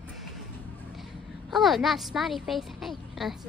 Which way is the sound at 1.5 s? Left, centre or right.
Centre.